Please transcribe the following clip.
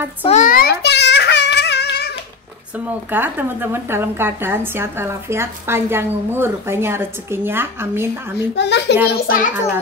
Semoga teman-teman dalam keadaan sehat walafiat, panjang umur, banyak rezekinya. Amin amin ya rabbal alamin.